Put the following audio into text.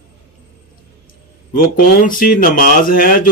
वो कौन सी नमाज है जो